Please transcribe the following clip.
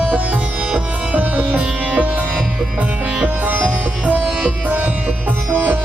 (no speech)